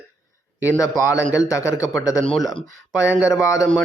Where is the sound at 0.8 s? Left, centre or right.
Left.